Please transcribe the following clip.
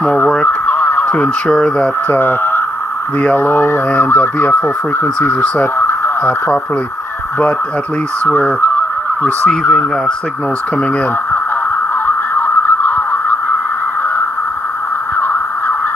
More work to ensure that the LO and BFO frequencies are set properly, but at least we're receiving signals coming in.